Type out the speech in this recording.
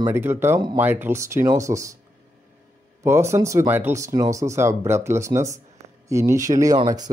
Medical term, mitral stenosis. Persons with mitral stenosis have breathlessness initially on exertion.